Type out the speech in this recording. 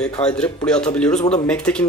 Kaydırıp buraya atabiliyoruz. Burada MacTec'in